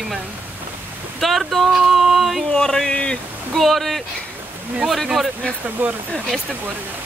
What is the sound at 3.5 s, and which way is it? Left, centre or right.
Speech, centre.